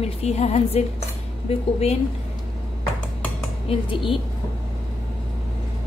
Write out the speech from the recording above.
فيها هنزل بكوبين الدقيق.